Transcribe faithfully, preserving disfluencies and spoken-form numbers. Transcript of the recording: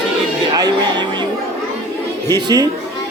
I, we, you, you, he, she.